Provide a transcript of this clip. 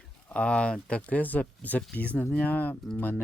А таке запізнення мене.